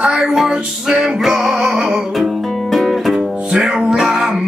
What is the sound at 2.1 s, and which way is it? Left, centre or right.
Music, centre.